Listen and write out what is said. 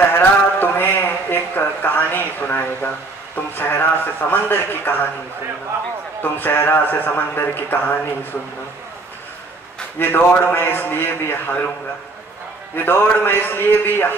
सहरा तुम्हें एक कहानी सुनाएगा, तुम सहरा से समंदर की कहानी सुनना, तुम सहरा से समंदर की कहानी सुनना। ये दौड़ मैं इसलिए भी हारूंगा, ये दौड़ मैं इसलिए भी।